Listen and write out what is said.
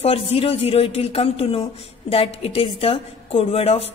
For 00 it will come to know that it is the codeword of